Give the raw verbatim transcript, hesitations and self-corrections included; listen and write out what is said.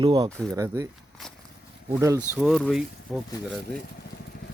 வலுவாக்குகிறது, உடல் சோர்வை போக்குகிறது.